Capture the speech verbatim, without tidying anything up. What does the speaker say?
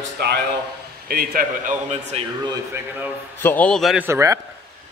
Style, any type of elements that you're really thinking of. So all of that is a wrap?